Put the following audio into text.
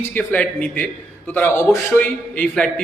BHK flat নিতে, তো তারা অবশ্যই এই ফ্ল্যাটটি।